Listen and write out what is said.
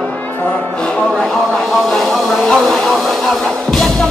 Alright, alright, alright, alright, alright, alright, alright. Yes, I'm